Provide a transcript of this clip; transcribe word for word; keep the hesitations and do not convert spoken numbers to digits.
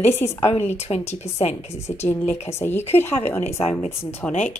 This is only twenty percent because it's a gin liquor, so you could have it on its own with some tonic.